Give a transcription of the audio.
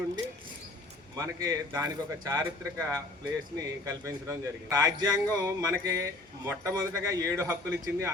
ఉండి మనకి దానికి ఒక చారిత్రక ప్లేస్ని కల్పించడం జరిగింది. రాజ్యాంగం మనకి మొట్టమొదటగా 7 హక్కులు ఇచ్చింది.